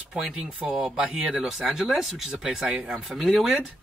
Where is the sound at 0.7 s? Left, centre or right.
Centre.